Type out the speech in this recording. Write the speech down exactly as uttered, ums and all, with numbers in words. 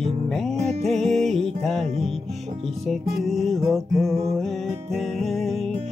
めていたい、季節を超えて。